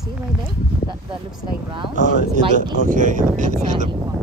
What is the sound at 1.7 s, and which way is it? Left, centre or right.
Speech, right.